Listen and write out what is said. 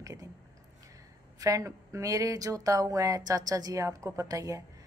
के दिन। फ्रेंड, मेरे जो ताऊ हैं, चाचा जी, आपको पता ही है।